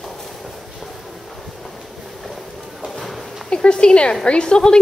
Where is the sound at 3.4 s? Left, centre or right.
Left.